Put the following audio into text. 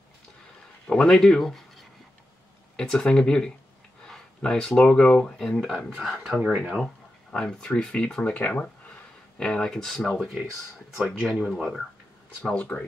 But when they do, it's a thing of beauty. Nice logo, and I'm telling you right now, I'm 3 feet from the camera, and I can smell the case. It's like genuine leather. It smells great.